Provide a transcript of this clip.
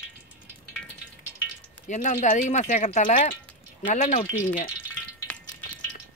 எண்ணெய் வந்து அதிகமாக சேர்க்கறதால நல்லெண்ணெய் ஊற்றிக்கிங்க.